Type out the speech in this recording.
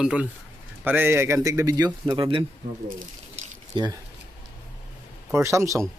Control. Pare, I can take the video, no problem. No problem. Yeah. For Samsung.